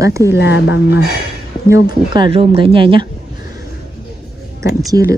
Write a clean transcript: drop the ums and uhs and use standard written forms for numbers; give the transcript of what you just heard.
Thì là bằng nhôm phủ cà rôm cả nhà nhá. Cạnh chia lửa.